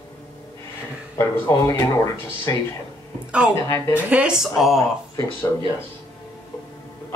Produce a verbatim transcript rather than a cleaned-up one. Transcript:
But it was only in order to save him. Oh, The high bidder? piss off. I think so, yes.